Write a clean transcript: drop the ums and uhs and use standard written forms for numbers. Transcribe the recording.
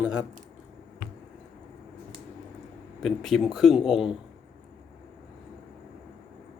นะครับ เป็นพิมพ์ครึ่งองค์